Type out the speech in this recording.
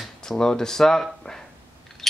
To load this up.